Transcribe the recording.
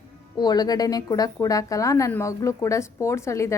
ಒಳಗಡೆನೆ ಕೂಡ ಕೂಡಾಕಲ್ಲ. ನನ್ನ ಮಗಳು ಕೂಡ ಸ್ಪೋರ್ಟ್ಸಲ್ಲಿದ್ದಾಳೆ.